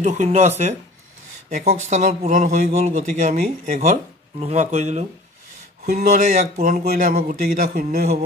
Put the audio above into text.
এইটো শূন্য আছে, একক স্থানৰ পূৰণ হৈ গ'ল, গতিকে আমি এঘৰ নোহোৱা কৰি দিলোঁ। শূন্যৰে ইয়াক পূৰণ কৰিলে আমাৰ গোটেইকেইটা শূন্যই হ'ব।